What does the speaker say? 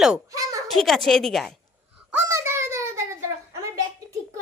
ঠিক আছে, এদিকে আয়। ও মা, দাঁড়া দাঁড়া দাঁড়া দাঁড়া, আমার ব্যাগটা ঠিক।